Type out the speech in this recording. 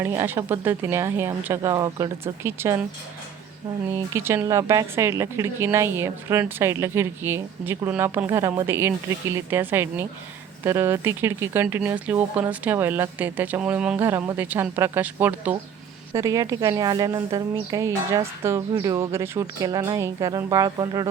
आणि अशा पद्धतीने आहे आमच्या गावाकडचं किचन. आणि किचनला बॅक साईडला खिडकी नाही आहे, फ्रंट साईडला खिडकी आहे. जिकडून आपण घरामध्ये एंट्री केली त्या साईडनी, तर ती खिडकी कंटिन्युअसली ओपनच ठेवायला लागते, त्याच्यामुळे मग घरामध्ये छान प्रकाश पडतो. तर या ठिकाणी आल्यानंतर मी काही जास्त व्हिडिओ वगैरे शूट केला नाही, कारण बाळ पण रडत.